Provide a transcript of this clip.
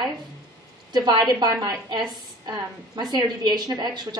Divided by my standard deviation of x, which